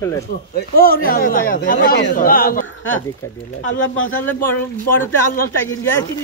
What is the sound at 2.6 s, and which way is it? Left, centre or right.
Speech, left.